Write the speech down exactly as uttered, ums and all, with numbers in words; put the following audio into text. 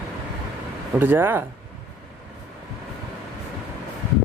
उठ जा।